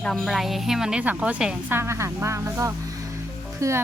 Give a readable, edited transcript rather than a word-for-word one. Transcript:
รำไรให้มันได้สังเคราะห์แสงสร้างอาหารบ้าง แล้วก็ เพื่อ